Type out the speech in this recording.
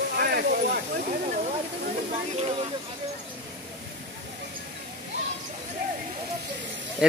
এ।